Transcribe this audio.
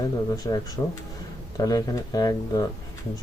10 10 100। তাহলে এখানে 1।